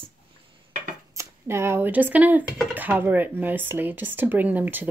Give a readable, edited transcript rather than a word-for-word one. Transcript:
Now we're just going to cover it mostly just to bring them to the